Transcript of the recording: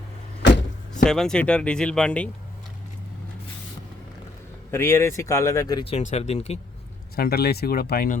7 seater diesel బండి. Rear AC కాళ్ళ దగ్గర ఇచ్చింది సార్ దీనికి. సెంట్రల్ ఏసీ కూడా పైన.